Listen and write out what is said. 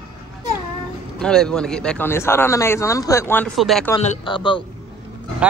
My baby want to get back on this. Hold on, Amazing. Let me put Wonderful back on the boat. All